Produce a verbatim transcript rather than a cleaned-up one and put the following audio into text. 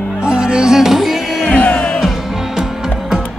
What is it real?